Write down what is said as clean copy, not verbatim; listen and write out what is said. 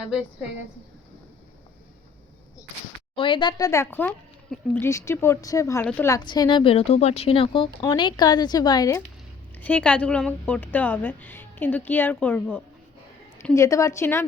বেশ হয়ে গেছে। ওয়েদারটা দেখো, বৃষ্টি পড়ছে, ভালো তো লাগছেই না, বেরোতেও পারছি না। খুব অনেক কাজ আছে বাইরে, সেই কাজগুলো আমাকে করতে হবে, কিন্তু কী আর করব, যেতে পারছি না।